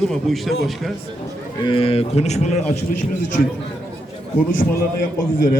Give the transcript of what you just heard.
Ama bu işler başka. Konuşmalar açılışımız için konuşmalarını yapmak üzere.